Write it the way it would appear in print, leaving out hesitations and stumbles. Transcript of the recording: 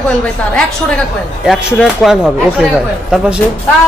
Coil ভাই, তার 100 টাকা কয়েল। 100 টাকা কয়েল হবে। ওকে ভাই, তার পাশে?